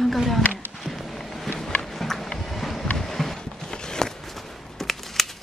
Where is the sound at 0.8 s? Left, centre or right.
Centre.